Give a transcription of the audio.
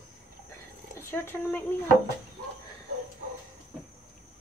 It's your turn to make me up.